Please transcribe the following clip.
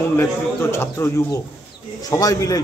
নেতৃত্ব, ছাত্র, যুব সবাই মিলে।